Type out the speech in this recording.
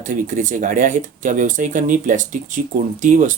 विक्रीचे गाडे आहेत. त्या व्यावसायिकांनी प्लॅस्टिकची कोणतीही वस्तू.